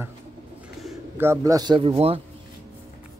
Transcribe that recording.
God bless everyone.